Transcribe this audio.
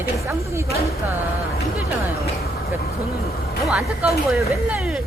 애들이 쌍둥이고 하니까 힘들잖아요. 그러니까 저는 너무 안타까운 거예요. 맨날.